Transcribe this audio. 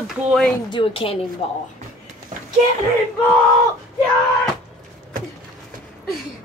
Pool and do a cannonball. Cannonball! Yeah!